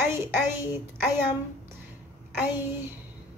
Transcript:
I.